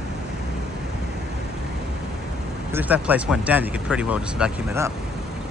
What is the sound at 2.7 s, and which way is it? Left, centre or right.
Speech, centre.